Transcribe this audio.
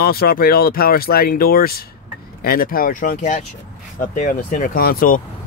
Also operate all the power sliding doors and the power trunk hatch up there on the center console.